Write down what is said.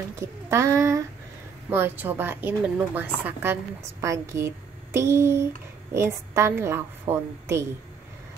Kita mau cobain menu masakan spaghetti instan La Fonte.